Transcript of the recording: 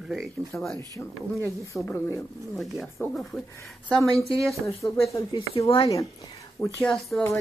Этим товарищам. У меня здесь собраны многие автографы. Самое интересное, что в этом фестивале участвовали.